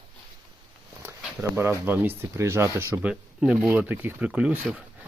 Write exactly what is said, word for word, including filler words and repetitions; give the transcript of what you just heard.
Треба раз в два місяці приїжджати, щоб не було таких приколюсів.